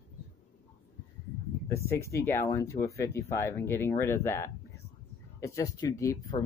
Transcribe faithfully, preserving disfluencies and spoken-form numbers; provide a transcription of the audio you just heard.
The sixty gallon to a fifty-five and getting rid of that. It's just too deep for